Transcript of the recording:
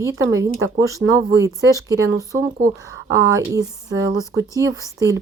Квітами, він також новий. Це шкіряну сумку із лоскутів, стиль.